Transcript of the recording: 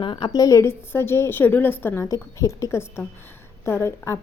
आपल्या लेडीजचं जे शेड्यूल असतं ना, ते खूप हेक्टिक असतं. तर.